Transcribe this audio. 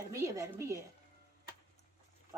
Vermiye vermiye.